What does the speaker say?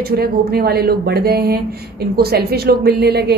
छुरे घोंपने वाले लोग बढ़ गए हैं, इनको सेल्फिश लोग मिलने लगे।